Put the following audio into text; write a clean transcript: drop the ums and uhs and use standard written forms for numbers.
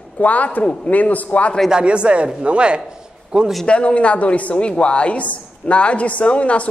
4 menos 4 aí daria zero. Não é. Quando os denominadores são iguais, na adição e na